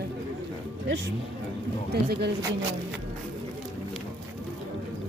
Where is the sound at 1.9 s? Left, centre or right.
Right.